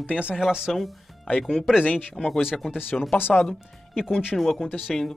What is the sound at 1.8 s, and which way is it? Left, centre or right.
Speech, left.